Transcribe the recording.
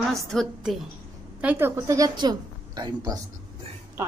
মাছ ধরতে, তাই তো? কোথায় যাচ্ছ? টাইম পাস করতে।